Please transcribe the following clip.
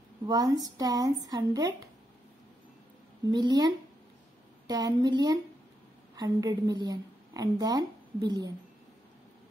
Ones, tens, hundred, million, 10 million, 100 million and then billion.